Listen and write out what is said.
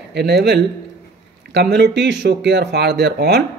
Enable community to care for their own.